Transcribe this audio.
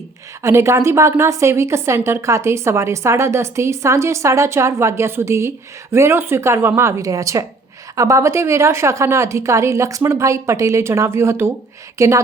અને ગાંધીબાગના civic centre ખાતે સવારે 10:30થી સાંજે 4:30 વાગ્યા સુધી વેરો સ્વીકારવામાં આવી રહ્યા છે. આ બાબતે વેરા શાખાના અધિકારી લક્ષ્મણભાઈ પટેલે જણાવ્યું હતું કે.